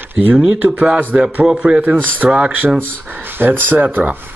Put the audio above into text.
You need to pass the appropriate instructions, etc.